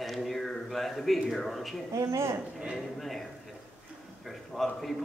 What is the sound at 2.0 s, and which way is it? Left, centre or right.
Speech, right.